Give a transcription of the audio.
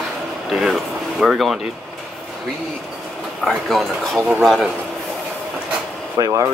Dude, where are we going, dude? We are going to Colorado. Wait, why are we